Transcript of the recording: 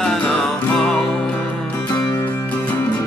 No.